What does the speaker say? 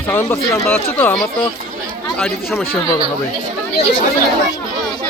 Sound বক্সে গান বাজাচ্ছে তো আমার তো আইডিতে সমস্যা হবে।